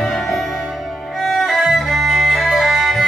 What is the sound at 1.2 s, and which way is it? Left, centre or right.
Violin, centre.